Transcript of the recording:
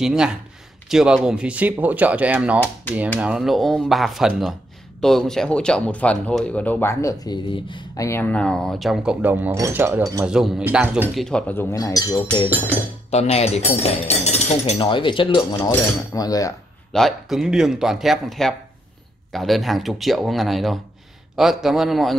9.000, chưa bao gồm phí ship hỗ trợ cho em nó, vì em nào nó lỗ 3 phần rồi, tôi cũng sẽ hỗ trợ một phần thôi, còn đâu bán được thì anh em nào trong cộng đồng mà hỗ trợ được mà dùng, đang dùng kỹ thuật mà dùng cái này thì ok rồi. Tone thì không phải nói về chất lượng của nó rồi mọi người ạ. Đấy, cứng điêng toàn thép, thép cả đơn hàng chục triệu con ngày này thôi. Cảm ơn mọi người.